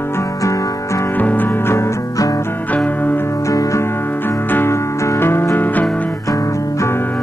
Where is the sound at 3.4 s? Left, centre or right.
Left.